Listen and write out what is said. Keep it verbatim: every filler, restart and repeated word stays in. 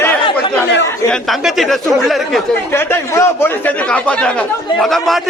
என் தங்கச்சி ட்ரெஸ் உள்ள இருக்கு. கேட்டா இவ்வளவு போலீஸ் சேர்ந்து காப்பாத்துறாங்க. மொத மாட்டு.